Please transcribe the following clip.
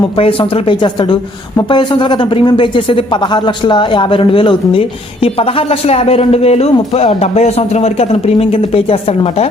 35 సంవత్సరాలు పే చేస్తాడు. 35 సంవత్సరాలకు అతను ప్రీమియం పే చేసేది 16,52,000 అవుతుంది. ఈ 16,52,000 75 సంవత్సరం వరకు అతను ప్రీమియం కింద పే చేస్తాడనమాట.